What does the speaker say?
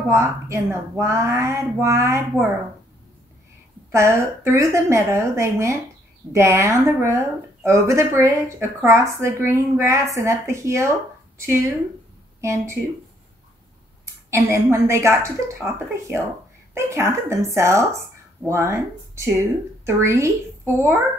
Walk in the wide, wide world. Through the meadow they went, down the road, over the bridge, across the green grass and up the hill, 2 and 2. And then when they got to the top of the hill, they counted themselves. 1, 2, 3, 4.